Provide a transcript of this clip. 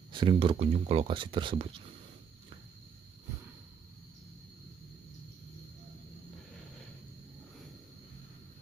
Sering berkunjung ke lokasi tersebut.